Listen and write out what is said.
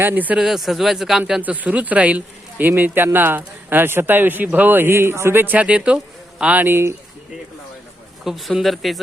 ह्या निसर्ग सजवायचं काम त्यांचं सुरूच राहील, हे मी त्यांना शतायुषी भव ही शुभेच्छा देतो आणि खूप सुंदरतेचं.